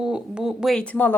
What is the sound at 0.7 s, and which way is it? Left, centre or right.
Speech, left.